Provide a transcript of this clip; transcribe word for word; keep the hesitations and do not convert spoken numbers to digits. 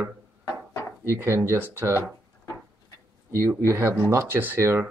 You can just, uh, you, you have notches here.